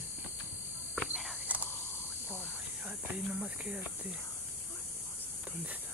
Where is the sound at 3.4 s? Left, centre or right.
Right.